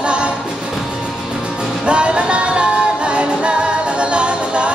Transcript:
La la la la la la la la la.